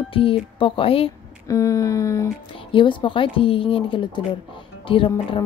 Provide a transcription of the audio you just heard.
Di pokoknya ya wis, pokoknya di ngene iki lho, dulur, diremet.